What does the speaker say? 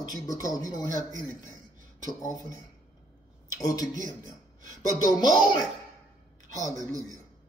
You because you don't have anything to offer them or to give them. But the moment, hallelujah,